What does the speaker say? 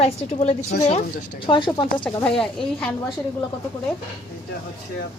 প্রাইসটা একটু বলে দিচ্ছি ভাইয়া। 650 টাকা। 650 টাকা। ভাইয়া, এই হ্যান্ড ওয়াশের এগুলো কত করে? এটা হচ্ছে।